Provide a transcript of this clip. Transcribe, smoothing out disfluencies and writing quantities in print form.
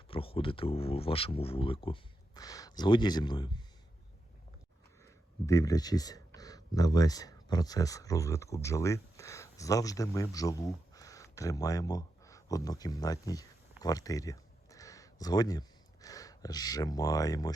Проходити у вашому вулику. Згодні зі мною? Дивлячись на весь процес розвитку бджоли, завжди ми бджолу тримаємо в однокімнатній квартирі. Згодні? Зжимаємо.